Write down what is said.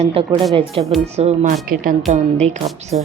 అంతా కూడా vegetables market అంతా ఉంది. కప్స్.